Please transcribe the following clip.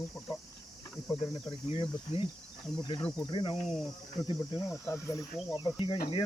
ಕೊಟ್ಟು 22ನೇ ತಾರೀಕು ನೀವೇ ಬರ್ತೀನಿ ಅಂದ್ಬಿಟ್ಟು ಲೆಟ್ರು ಕೊಟ್ರಿ. ನಾವು ಪ್ರತಿಭಟನೆ ತಾತ್ಕಾಲಿಕ ಹೋಗಿ ವಾಪಸ್ ಈಗ ಇಲ್ಲೇ.